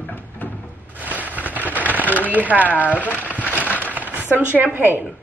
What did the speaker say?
We have some champagne.